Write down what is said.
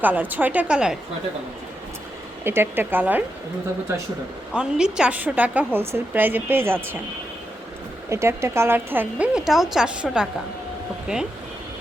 Colour, ছয়টা colour. ছয়টা colour. এটা একটা কালার। এগুলো থাকবে 400 টাকা। অনলি 400 টাকা হোলসেল প্রাইজে পেয়ে যাচ্ছেন। এটা একটা কালার থাকবে, এটাও 400 টাকা। ওকে।